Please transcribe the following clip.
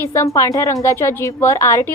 इसम पांढऱ्या रंगाच्या जीपवर RTO.